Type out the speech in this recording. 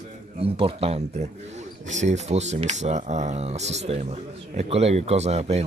Importante se fosse messa a sistema. Ecco, lei che cosa pensa?